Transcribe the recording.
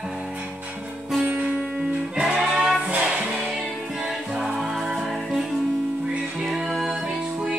Dancing in the dark, with you between.